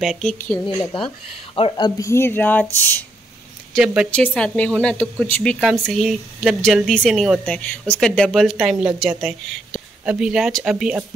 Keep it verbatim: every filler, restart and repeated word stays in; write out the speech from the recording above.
बैठ के खेलने लगा। और अभी राज, जब बच्चे साथ में हो ना तो कुछ भी काम सही मतलब जल्दी से नहीं होता है, उसका डबल टाइम लग जाता है। तो अभिराज अभी अपने।